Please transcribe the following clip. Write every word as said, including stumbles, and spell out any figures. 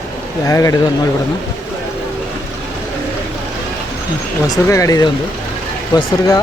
ಯಾವ ಗಾಡಿ ಇದೆ ಒಂದು ನೋಡಿಬಿಡೋಣ. ಹೊಸದುರ್ಗ ಗಾಡಿ ಇದೆ ಒಂದು, ಹೊಸದುರ್ಗ.